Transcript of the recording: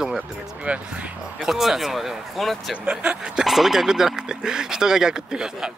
ョンもやってるね、いつも。逆バージョンはでもこうなっちゃうんで。その逆じゃなくて、人が逆っていうかさ。